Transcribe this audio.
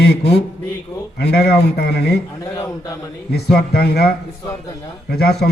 మీకు అండగా ఉంటానని నిస్వార్థంగా ప్రజాస్వామ్య.